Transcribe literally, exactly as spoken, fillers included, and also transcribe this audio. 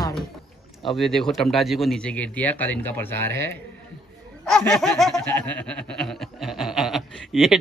अब ये देखो टमटा जी को नीचे गिर दिया, कल इनका प्रचार है। ये।